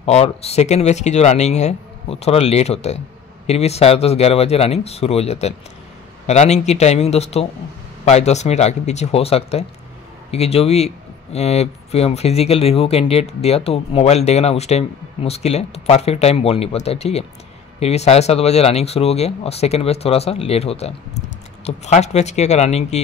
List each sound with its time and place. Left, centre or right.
0.0 s speech: left